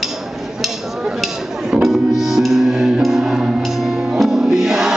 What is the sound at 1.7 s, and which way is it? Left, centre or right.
Music, centre.